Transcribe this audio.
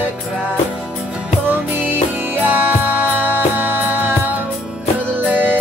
Crash, pull me out of the lake.